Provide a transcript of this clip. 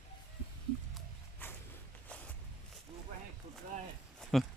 ดูไปให้สุดเลย